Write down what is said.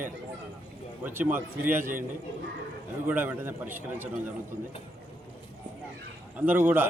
వచ్చి మాకు ఫిర్యాదు చేయండి, అవి కూడా వెంటనే పరిష్కరించడం జరుగుతుంది. అందరూ కూడా.